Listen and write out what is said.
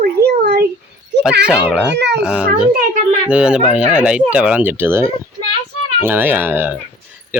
பச்சை மக்களை. இது வந்து பாருங்க, லைட்டாக விளைஞ்சிட்டுது. അങ്ങനെ.